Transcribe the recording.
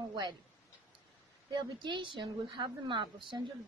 Well. The application will have the map of Central